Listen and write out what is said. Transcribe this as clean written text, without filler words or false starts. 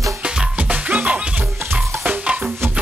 Come on.